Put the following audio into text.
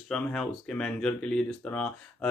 है उसके मैनेजर के लिए जिस तरह।